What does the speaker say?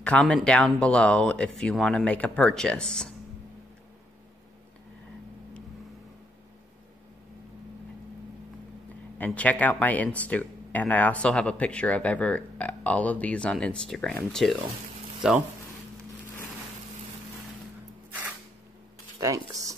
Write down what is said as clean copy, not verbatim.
Comment down below if you want to make a purchase. And check out my Insta, and I also have a picture of all of these on Instagram too. So, thanks.